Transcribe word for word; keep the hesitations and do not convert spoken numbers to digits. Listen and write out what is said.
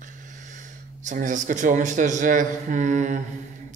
Co mnie zaskoczyło? Myślę, że hmm,